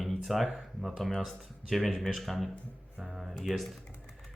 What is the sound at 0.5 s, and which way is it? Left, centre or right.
Speech, centre.